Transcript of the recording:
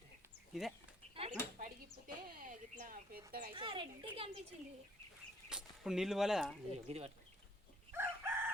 ఇదే. పడిగిప్పితే ఇట్లా పెద్దగా అయితే. రెడ్ కనిపించింది. ఇప్పుడు నీళ్ళు పోలేదా? ఇది పట్టు.